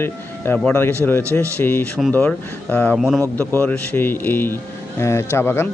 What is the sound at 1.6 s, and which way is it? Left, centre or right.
Speech, left.